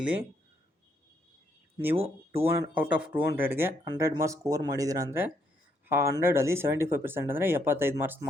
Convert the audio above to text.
ಇಲ್ಲಿ ನೀವು out of 200ಗೆ 100 marks score ಮಾಡಿದ್ದೀರಾ ಅಂದರೆ, ಆ 100ರಲ್ಲಿ 75% ಅಂದರೆ 75 ಮಾರ್ಕ್ಸ್.